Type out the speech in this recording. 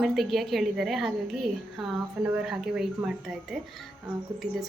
ಆಮೇಲೆ ತೆಗಿಯೋಕೆ ಹೇಳಿದ್ದಾರೆ. ಹಾಗಾಗಿ half an hour ಹಾಗೆ ವೆಯ್ಟ್ ಮಾಡ್ತಾಯಿದ್ದೆ, ಕೂತಿದ್ದೆ.